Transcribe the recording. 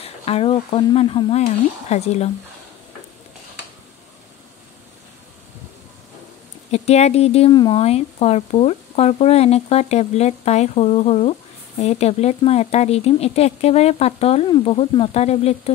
আৰু অকণমান সময় আমি ভাজি ল'ম। এতিয়া দি দিম মই কৰ্পূৰ। কৰ্পূৰৰ এনেকুৱা টেবলেট পায় সৰু সৰু, এই টেবলেট মই এটা দি দিম। এইটো একেবাৰে পাতল, বহুত মোটা টেবলেটটো।